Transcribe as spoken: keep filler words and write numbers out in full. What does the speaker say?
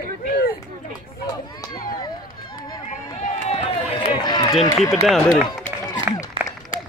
Didn't keep it down, did he?